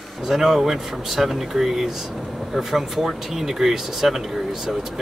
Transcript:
Because I know it went from 7 degrees, or from 14 degrees to 7 degrees, so it's